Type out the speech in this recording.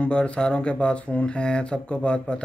Number सारों के पास phone है, सबको बात पता।